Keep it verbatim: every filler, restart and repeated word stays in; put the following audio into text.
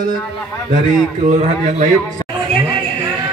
Dari kelurahan yang lain.